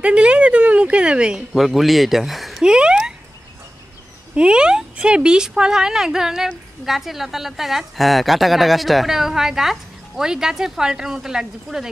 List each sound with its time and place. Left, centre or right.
0.0 s a woman's voice: centre
1.5 s speech: centre
2.6 s speech: centre
4.4 s speech: centre